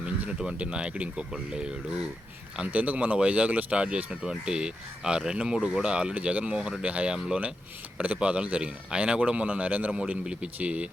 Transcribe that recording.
మించినటువంటి నాయకుడు ఇంకొకడు లేడు. అంతెందుకు మన వైజాగ్లో స్టార్ట్ చేసినటువంటి ఆ 2-3 కూడా ఆల్రెడీ జగన్మోహన్ రెడ్డి హయాంలోనే ప్రతిపాదనలు జరిగినాయి. అయినా కూడా మొన్న నరేంద్ర మోడీని పిలిపించి.